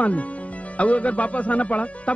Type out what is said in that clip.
मान ली, अब अगर वापस आना पड़ा तब?